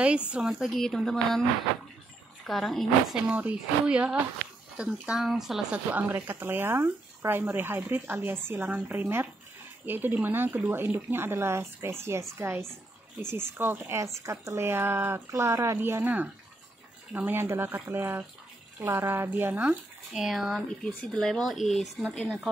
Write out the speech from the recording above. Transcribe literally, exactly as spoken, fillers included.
Guys, selamat pagi teman-teman. Sekarang ini saya mau review ya tentang salah satu anggrek Cattleya primary hybrid alias silangan primer, yaitu dimana kedua induknya adalah spesies guys. This is called as Cattleya Clara Diana. Namanya adalah Cattleya Clara Diana, and if you see the label is not in a